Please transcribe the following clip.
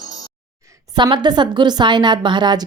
Samarth Sadguru Sainath Maharaj.